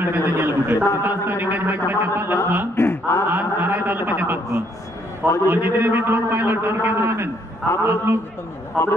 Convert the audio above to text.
ᱧᱮᱞ ᱠᱚᱯᱮ ᱥᱮᱛᱟᱜ ᱥᱮᱛᱟᱜ ᱱᱤᱝᱠᱟ ᱡᱟᱦᱟᱸ ᱠᱚ ᱪᱟᱯᱟᱫ ᱞᱮᱫ ᱠᱚᱣᱟ ᱟᱨ ᱫᱟᱨᱟᱭ ᱫᱟᱜ ᱞᱮᱠᱟ ᱪᱟᱯᱟᱫ ᱠᱚᱣᱟ। और जितने भी ड्रोन पायलट और कैमरामैन, आप लोग।